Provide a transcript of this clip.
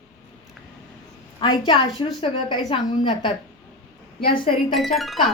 आईच्या अश्रूच सगळं काही सांगून जातात. या सरिताच्या का.